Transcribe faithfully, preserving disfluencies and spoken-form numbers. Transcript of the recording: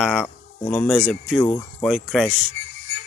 Un mese più, poi cresce.